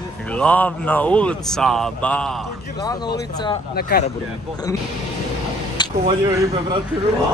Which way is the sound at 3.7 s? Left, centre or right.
Left.